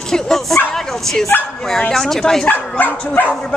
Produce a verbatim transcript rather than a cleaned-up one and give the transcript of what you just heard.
Cute little snaggle tooth somewhere, Yeah, don't you, sometimes it's a one tooth under.